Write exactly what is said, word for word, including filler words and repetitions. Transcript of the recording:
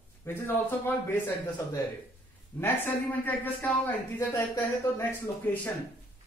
which is also called base address of the array. Next element का address क्या होगा? Integer type का है तो नेक्स्ट लोकेशन।